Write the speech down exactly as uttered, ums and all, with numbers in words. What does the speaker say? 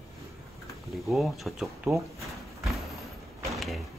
그리고 저쪽도 네.